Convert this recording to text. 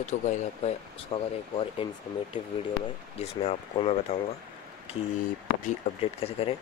तो गाइस आपका स्वागत है एक और इन्फॉर्मेटिव वीडियो में, जिसमें आपको मैं बताऊंगा कि PUBG update कैसे करें।